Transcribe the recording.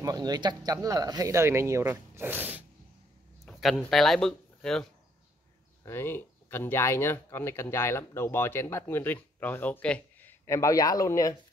Mọi người chắc chắn là đã thấy đời này nhiều rồi. Cần tay lái bự, thấy không? Đấy, cần dài nhá, con này cần dài lắm, đầu bò chén bát nguyên rin. Rồi ok, em báo giá luôn nha.